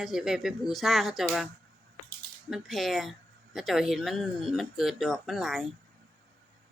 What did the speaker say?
สิไว้ไปบูชาเขาเจ้าว่า มันแพร่เขาเจ้าเห็นมันเกิดดอกมันหลาย